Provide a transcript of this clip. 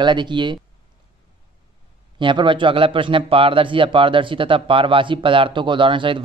अगला देखिए यहाँ पर बच्चों अगला प्रश्न है, पारदर्शी, अपारदर्शी तथा पारभासी पदार्थों को उदाहरण सहित।